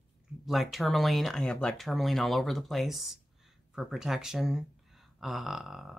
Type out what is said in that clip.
Black tourmaline. I have black tourmaline all over the place for protection.